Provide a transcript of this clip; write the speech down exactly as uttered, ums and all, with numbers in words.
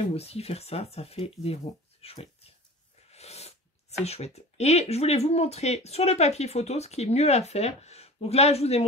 Aussi faire ça, ça fait des ronds. C'est chouette. C'est chouette. Et je voulais vous montrer sur le papier photo ce qui est mieux à faire. Donc là, je vous ai montré.